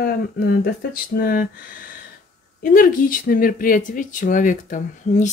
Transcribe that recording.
Достаточно энергичное мероприятие, ведь человек там не